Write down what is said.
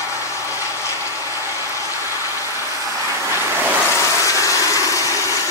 (no speech)